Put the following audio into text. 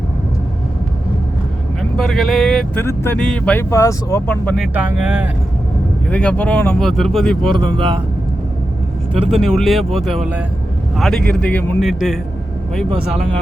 நண்பர்களே, Tiruttani bypass open பண்ணிட்டாங்க. இதுக்கப்புறம் நம்ம திருப்பதி போகிறது தான். திருத்தணி உள்ளேயே போக தேவையில்ல. ஆடிக்கிருத்திகை முன்னிட்டு பைபாஸ் அலங்காரம்.